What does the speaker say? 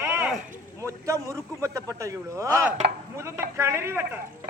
முத்த முறுக்கு மொத்தப்பட்ட இவ்வளோ முதுந்த கிணறி வட்ட.